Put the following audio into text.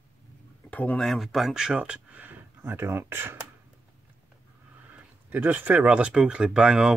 Pull name of Bankshot. I don't. It does fit rather spookily bang